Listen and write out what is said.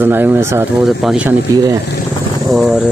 आए हुए हैं साथ, वो उधर पानी शानी पी रहे हैं। और।